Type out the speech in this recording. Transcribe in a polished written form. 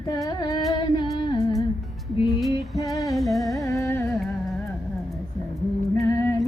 Vitthal Sagun.